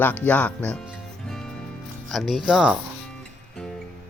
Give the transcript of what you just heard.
ลากยากนะ อันนี้ก็